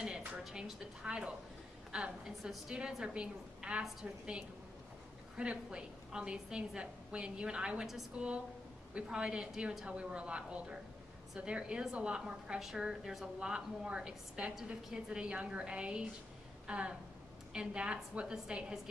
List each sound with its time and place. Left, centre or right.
0.4 s a woman's voice: centre
12.5 s a woman's voice: centre